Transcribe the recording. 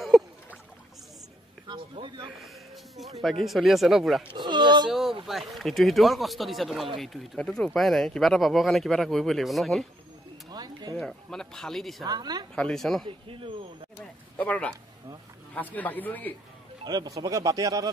বাকী চলি আছে ন পুৰা? ইটো সিটো। বৰ কষ্ট দিছা তোমালোকে ইটো সিটো। সেইটোতো উপায় নাই, কিবা এটা পাবৰ কাৰণে কিবা এটা কৰিবই লাগিব ন। শুন, মানে ফালি দিছা। ফালি দিছা ন। সাজখিনি বাকী দিওঁ নেকি? আৰে চবকে বাতি এটা এটা।